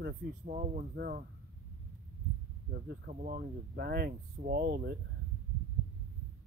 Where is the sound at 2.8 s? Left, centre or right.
Right.